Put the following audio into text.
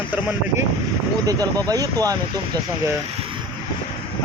नंतर म्हणलं की उद्याच्याला बाबा येतो आम्ही तुमच्या संग.